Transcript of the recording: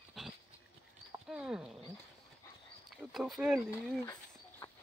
Eu tô feliz.